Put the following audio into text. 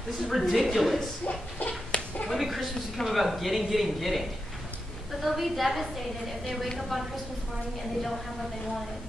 This is ridiculous. When did Christmas become about getting, getting, getting? But they'll be devastated if they wake up on Christmas morning and they don't have what they wanted.